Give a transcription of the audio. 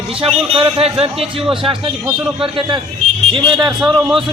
दिशाभूल करत आहे, जनतेची व शासनाची फसवणूक करत आहे. जिम्मेदार सर्व महसूल.